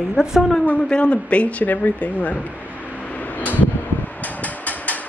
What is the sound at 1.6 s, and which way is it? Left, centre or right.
Speech, left.